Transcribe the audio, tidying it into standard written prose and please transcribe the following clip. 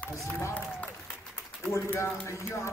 Спасибо. Ольга.